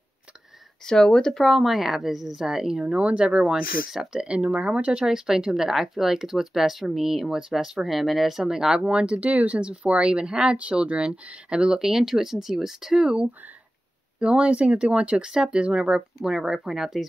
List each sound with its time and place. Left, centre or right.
0.8 s speech: centre
1.4 s speech: centre
3.0 s speech: right
5.0 s speech: centre
8.5 s speech: centre
8.8 s speech: right
11.8 s speech: centre
13.0 s speech: right
15.2 s speech: centre
16.2 s speech: centre